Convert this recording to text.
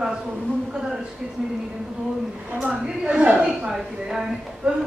Sordum, bunu bu kadar açık etmeli miydim, bu doğru muydu falan diye bir acemilik belki de. Yani ön